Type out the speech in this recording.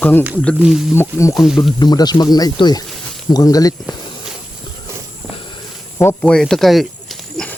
Mukhang dumadasmag na ito eh. Mukhang galit. Opo, ito kay.